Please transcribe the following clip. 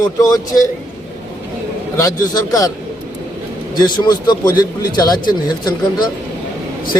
মোটো হচ্ছে রাজ্য সরকার যে সমস্ত প্রজেক্টগুলি চালাচ্ছেন হেলথ সংক্রান্ত।